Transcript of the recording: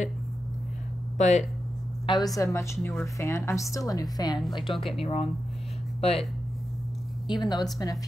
But I was a much newer fan. I'm still a new fan, like, don't get me wrong. But even though it's been a few